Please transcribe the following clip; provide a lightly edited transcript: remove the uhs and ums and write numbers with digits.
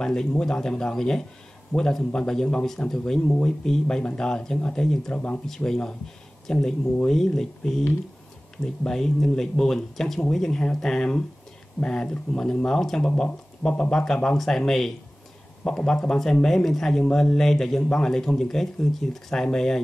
បានលេខ1ដល់តែម្ដងឃើញទេ1ដល់សម្ព័ន្ធបើយើងបង់ពីស្ដាំទៅវិញ1 2 3បានដល់អញ្ចឹងអត់ទេយើងត្រូវបង់ពីឆ្វេងមកអញ្ចឹងលេខ1លេខ2លេខ3និងលេខ4អញ្ចឹងឈ្មោះវាយើងហៅតាមបាទរូបមន្តនឹងមកអញ្ចឹងបបបតកបងខ្សែមេបបបតកបងខ្សែមេមានថាយើងមើលលេខដែលយើងបង់ឲ្យលេខធំជាងគេគឺជាខ្សែមេហើយ។